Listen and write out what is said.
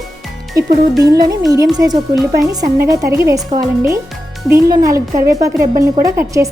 ఇప్పుడు దీనిలోనే medium size ఒక ఉల్లిపాయని సన్నగా తరిగి వేసుకోవాలండి. దీనిలో 4 కరివేపాకు రెబ్బల్ని కూడా కట్ చేసి.